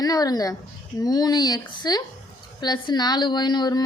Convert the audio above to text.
என்ன வருங்க? 3 x plus 4 ஒய்னு வருமா?